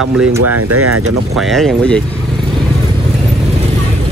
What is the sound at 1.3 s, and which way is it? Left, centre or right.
Speech, centre.